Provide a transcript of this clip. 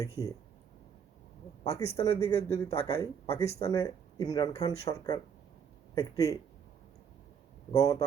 দেখি, পাকিস্তানের দিকে যদি তাকাই, পাকিস্তানে ইমরান খান সরকার একটি গণতান্ত্রিক।